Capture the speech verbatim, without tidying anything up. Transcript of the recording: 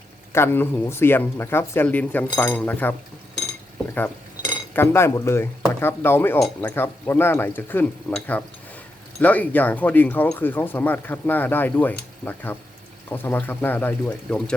กันหูเซียนนะครับเซียนลินเซียนฟังนะครับ นะครับ กันได้หมดเลยนะครับ เดาไม่ออกนะครับว่าหน้าไหนจะขึ้นนะครับ แล้วอีกอย่างข้อดีของเขาก็คือเขาสามารถคัดหน้าได้ด้วยนะครับเขาสามารถคัดหน้าได้ด้วยเดี๋ยวผมจะ